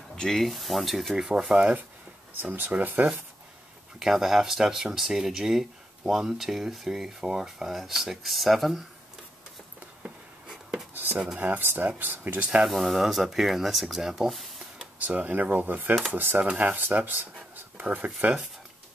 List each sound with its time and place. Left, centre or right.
0.1 s speech: centre
2.5 s speech: right
4.0 s speech: centre
10.9 s a sound: right
11.3 s speech: right
12.6 s speech: centre
15.0 s speech: right